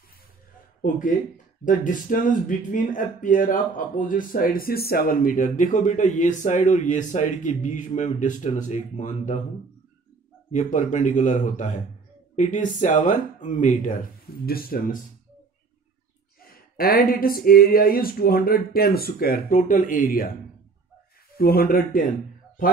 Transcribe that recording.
Okay, the distance between a pair of opposite sides is 7 meter. देखो बेटा, ये side और ये साइड के बीच में डिस्टेंस एक मानता हूं, ये परपेंडिकुलर होता है। It is 7 meter distance and its area is 210 square, total area 210।